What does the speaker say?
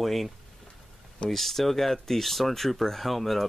We still got the Stormtrooper helmet up.